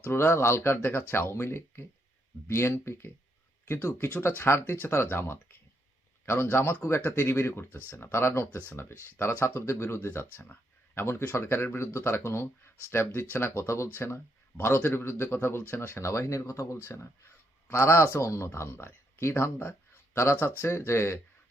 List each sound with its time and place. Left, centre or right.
0.1 s speech: left
16.8 s speech: left